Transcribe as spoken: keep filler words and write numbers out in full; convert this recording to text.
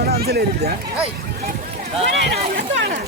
அந்த ஏறிச்சா?